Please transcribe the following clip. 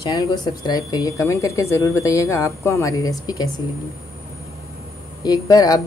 Channel को subscribe करिए, comment करके ज़रूर बताइएगा आपको हमारी रेसिपी कैसी लगी। एक बार आप।